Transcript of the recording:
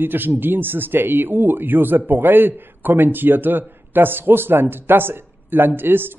Politischen Dienstes der EU, Josep Borrell, kommentierte, dass Russland das Land ist,